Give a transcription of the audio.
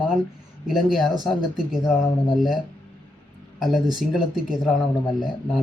நான் இலங்கை அரசாங்கத்திற்கு எதிரானவனும் அல்ல, அல்லது சிங்களத்துக்கு எதிரானவனும் அல்ல. நான்.